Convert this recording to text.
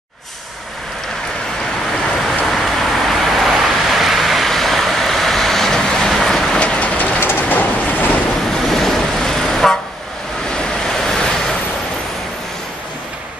(no speech)